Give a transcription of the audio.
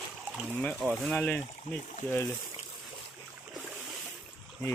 ไม่ออกเท่านั้นเลยไม่เจอเลย